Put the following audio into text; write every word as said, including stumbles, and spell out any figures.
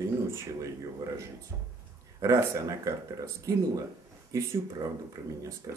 И научила ее ворожить. Раз она карты раскинула и всю правду про меня сказала.